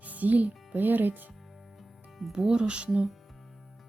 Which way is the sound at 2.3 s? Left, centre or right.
Centre.